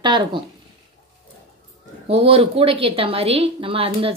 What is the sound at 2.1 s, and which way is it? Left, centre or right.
Speech, right.